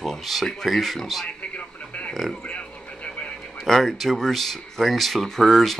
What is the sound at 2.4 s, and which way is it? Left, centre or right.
Vehicle, left.